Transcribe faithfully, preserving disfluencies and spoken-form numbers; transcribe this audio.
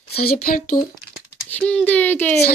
사십팔 도. 힘들게.